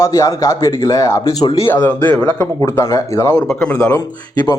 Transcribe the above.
பார்த்து யாரும் காப்பி அடிக்கல அப்படின்னு சொல்லி அதை வந்து விளக்கமும் கொடுத்தாங்க. இதெல்லாம் ஒரு பக்கம் இருந்தாலும் இப்போ.